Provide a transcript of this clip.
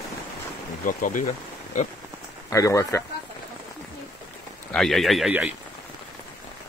Vous entendez là? Hop. Allez, on va faire. Aïe, aïe, aïe, aïe, aïe.